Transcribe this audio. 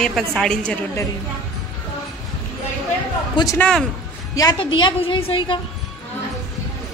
अपन साड़ी जरूर डरी। कुछ ना, या तो दिया बुझाइस होही का।